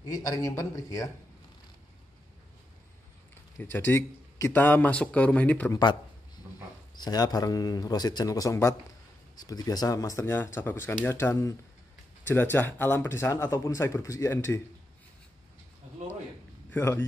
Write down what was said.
Ini hari nyimpen mriki ya. Oke, jadi kita masuk ke rumah ini berempat. Saya bareng Rosid Channel 04 seperti biasa, masternya Cabagus Kania dan jelajah alam pedesaan ataupun Cyberbus IND. Loro ya? Oh,